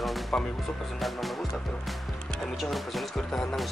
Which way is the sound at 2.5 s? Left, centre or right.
Centre.